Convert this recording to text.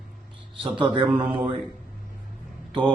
સતત એમનેમ હોય તો.